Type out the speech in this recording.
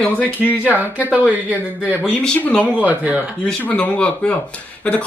영상이 길지 않겠다고 얘기했는데 뭐 이미 10분 넘은 것 같아요. 이미 10분 넘은 것 같고요. 일단.